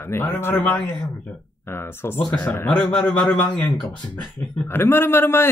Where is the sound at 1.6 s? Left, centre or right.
Left; by 4.0 s centre.